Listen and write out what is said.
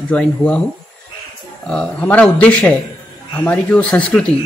Join हुआ हूँ। हमारा उद्देश्य है हमारी जो संस्कृति।